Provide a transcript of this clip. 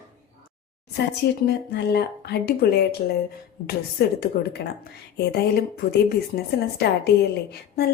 സച്ചിയേട്ടന് നല്ല അടിപൊളിയായിട്ടുള്ള ഡ്രസ്സ് എടുത്ത് കൊടുക്കണം. ഏതായാലും പുതിയ ബിസിനസ്സെല്ലാം സ്റ്റാർട്ട് ചെയ്യല്ലേ, നല്ല.